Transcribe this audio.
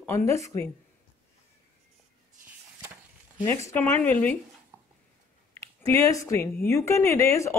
On the screen. Next command will be clear screen. You can erase